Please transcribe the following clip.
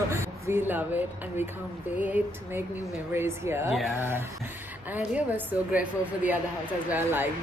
We love it and we can't wait to make new memories here. Yeah. And yeah, we're so grateful for the other house as well. Like,